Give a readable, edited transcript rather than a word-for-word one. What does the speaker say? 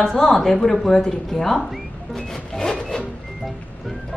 그래서 내부를 보여드릴게요.